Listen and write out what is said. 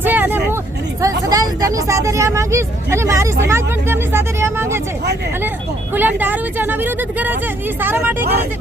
છે અને હું સદાય તેમની સાથે રહેવા માંગીશ અને મારી સમાજ પણ તેમની સાથે રહેવા માંગે છે અને ખુલ્લેઆમ દારૂ વેચે એનો વિરોધ જ કરે છે, એ સારા માટે કરે છે.